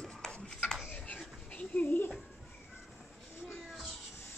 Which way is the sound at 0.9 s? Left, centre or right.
Left.